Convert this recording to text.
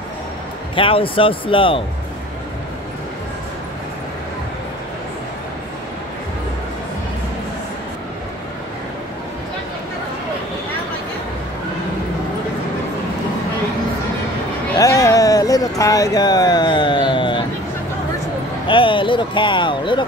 Cow is so slow. Hey, little tiger. Hey, little cow, little.